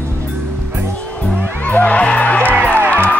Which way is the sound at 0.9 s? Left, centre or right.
Left.